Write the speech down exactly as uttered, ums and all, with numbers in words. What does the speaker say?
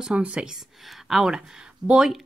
Son seis. Ahora voy